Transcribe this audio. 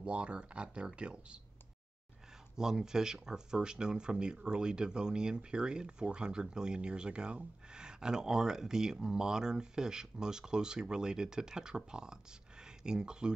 Water at their gills. Lungfish are first known from the early Devonian period, 400 million years ago, and are the modern fish most closely related to tetrapods, including